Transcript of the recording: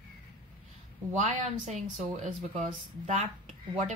Why I'm saying so is because that whatever